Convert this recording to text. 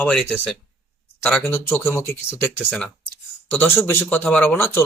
বেরিতেছে, তারা কিন্তু চোখে মুখে কিছু দেখতেছে না। তো দর্শক, বেশি কথা বাড়াবো না।